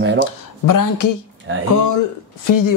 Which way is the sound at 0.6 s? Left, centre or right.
Left.